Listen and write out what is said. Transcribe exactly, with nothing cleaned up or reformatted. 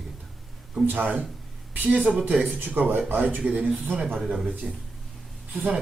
되겠다. 그럼 자, P에서부터 X축과 Y, Y축에 내린 수선의 발이라 그랬지? 수선의.